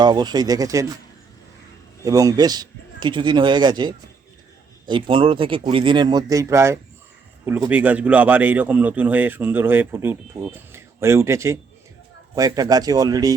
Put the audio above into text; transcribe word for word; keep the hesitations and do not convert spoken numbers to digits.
অবশ্যই দেখেছেন এবং বেশ কিছুদিন হয়ে গেছে, এই পনেরো থেকে কুড়ি দিনের মধ্যেই প্রায় ফুলকপি গাছগুলো আবার এই রকম নতুন হয়ে সুন্দর হয়ে ফুটে হয়ে উঠেছে। কয়েকটা গাছে অলরেডি।